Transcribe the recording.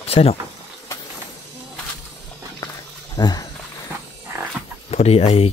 ໃຊ່ເນາະ ພໍດີໄອ້